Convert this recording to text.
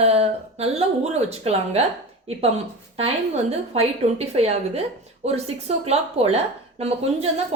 நல்லா ஊற வச்சுக்கலாங்க. இப்போ டைம் வந்து 5:25 ஆகுது. ஒரு 6 o'clock போல் நம்ம கொஞ்சம் தான்.